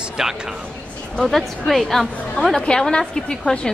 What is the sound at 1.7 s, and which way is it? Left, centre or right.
Speech, centre.